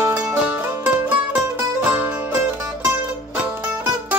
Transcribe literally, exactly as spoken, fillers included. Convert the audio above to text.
(no speech)